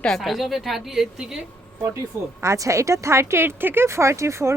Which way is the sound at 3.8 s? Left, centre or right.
Right.